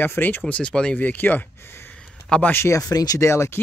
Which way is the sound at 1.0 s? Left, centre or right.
Left.